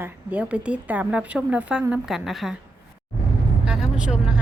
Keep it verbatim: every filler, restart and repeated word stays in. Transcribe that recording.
เดี๋ยวไปติดตามรับชมรับฟังน้ำกันนะคะ ค่ะท่านผู้ชมนะคะ